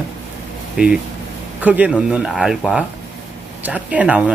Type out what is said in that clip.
이 크게 놓는 알과 작게 나오는.